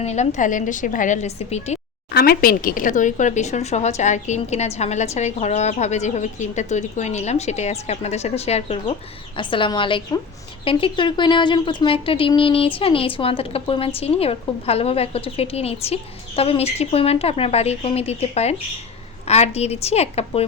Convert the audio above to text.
নিলাম থাইল্যান্ডের সেই ভাইরাল রেসিপিটি, আমের প্যানকেক। এটা তৈরি করা ভীষণ সহজ, আর ক্রিম কেনা ঝামেলা ছাড়াই ঘরোয়াভাবে যেভাবে ক্রিমটা তৈরি করে নিলাম সেটাই আজকে আপনাদের সাথে শেয়ার করব। আসসালামু আলাইকুম। প্যানকেক তৈরি করে নেওয়ার জন্য প্রথমে একটা ডিম নিয়ে নিয়েছি আর নিয়েছি 1/3 কাপ পরিমাণ চিনি। এবার খুব ভালোভাবে একত্রে ফেটিয়ে নিচ্ছি, তবে মিষ্টির পরিমাণটা আপনারা বাড়িয়ে কমিয়ে দিতে পারেন। আর দিয়ে দিচ্ছি 1 কাপ পরিমাণ।